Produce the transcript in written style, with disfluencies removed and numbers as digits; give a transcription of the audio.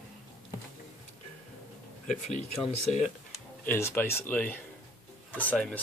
Hopefully you can see it. Is basically the same as